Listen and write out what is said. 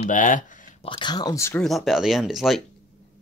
There, but I can't unscrew that bit at the end. It's like